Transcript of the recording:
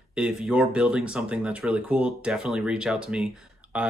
If you're building something that's really cool, definitely reach out to me.